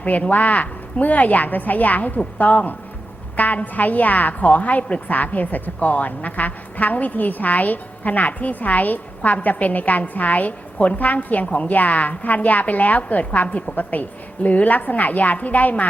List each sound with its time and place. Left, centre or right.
0.0 s a woman's voice: left